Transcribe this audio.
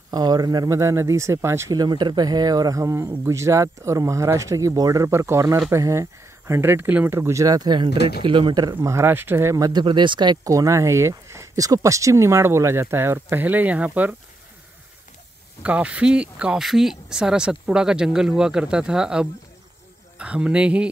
और नर्मदा नदी से 5 किलोमीटर पे है और हम गुजरात और महाराष्ट्र की बॉर्डर पर कॉर्नर पे हैं। 100 किलोमीटर गुजरात है, 100 किलोमीटर महाराष्ट्र है। मध्य प्रदेश का एक कोना है ये, इसको पश्चिम निमाड़ बोला जाता है। और पहले यहाँ पर काफ़ी सारा सतपुड़ा का जंगल हुआ करता था। अब हमने ही